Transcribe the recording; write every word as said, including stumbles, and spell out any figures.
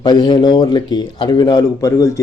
పదిహేను ఓవర్లకి అరవై నాలుగు పరుగులు.